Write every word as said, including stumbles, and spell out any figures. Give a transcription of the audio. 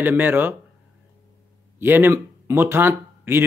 Mero yeni mutant virüs.